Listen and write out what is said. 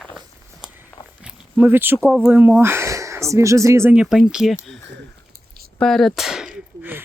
Ми відшуковуємо свіжозрізані пеньки перед.